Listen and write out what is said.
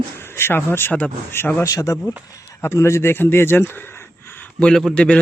সাভার সাদাপুর, সাভার সাদাপুর। আপনারা যদি এখান দিয়ে যান, বৈলাপুর দিয়ে বের।